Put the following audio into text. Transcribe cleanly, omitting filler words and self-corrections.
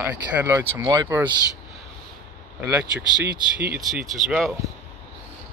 Headlights and wipers, electric seats, heated seats as well.